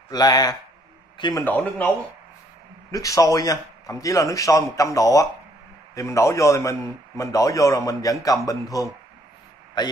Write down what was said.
Là khi mình đổ nước nóng, nước sôi nha, thậm chí là nước sôi 100 độ á, thì mình đổ vô thì mình đổ vô rồi mình vẫn cầm bình thường. Tại vì.